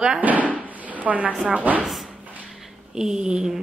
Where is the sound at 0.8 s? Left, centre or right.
Right.